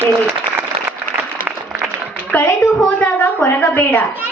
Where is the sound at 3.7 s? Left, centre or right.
Left.